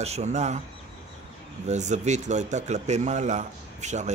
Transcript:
שונה והזווית לא הייתה כלפי מעלה, אפשר.